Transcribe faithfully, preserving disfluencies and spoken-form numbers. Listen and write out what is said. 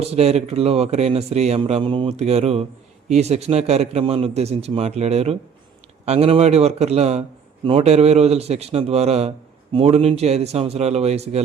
Course డైరెక్టర్లో ఒకరైన శ్రీ ఎం రమణమూర్తి గారు ఈ శిక్షణా కార్యక్రమాన్ని ఉద్దేశించి మాట్లాడారు. అంగన్వాడీ వర్కర్ల నూట ఇరవై రోజుల శిక్షణ ద్వారా మూడు నుంచి ఐదు సంవత్సరాల వయసు గల.